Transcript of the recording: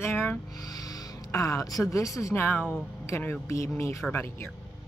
There. So this is now going to be me for about a year.